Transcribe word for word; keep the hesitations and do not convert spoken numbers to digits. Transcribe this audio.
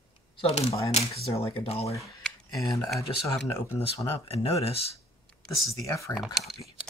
So I've been buying them because they're like a dollar, and I just so happened to open this one up and notice this is the Ephraim copy.